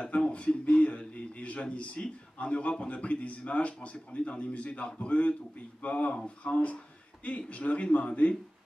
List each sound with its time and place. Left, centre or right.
0.3 s a man's voice: left